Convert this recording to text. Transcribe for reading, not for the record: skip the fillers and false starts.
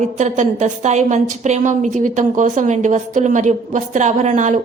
పవిత్రతను తెస్తాయి. మంచి ప్రేమ మీ జీవితం కోసం వెండి వస్తువులు మరియు వస్త్రాభరణాలు.